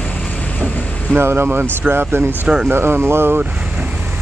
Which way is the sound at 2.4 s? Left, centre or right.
Centre.